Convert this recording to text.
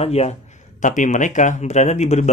Saja, tapi mereka berada di berbagai.